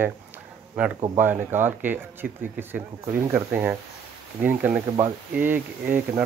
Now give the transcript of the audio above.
नट को बाहर निकाल के अच्छी तरीके से इनको क्लीन करते हैं। क्लीन करने के बाद एक एक नट।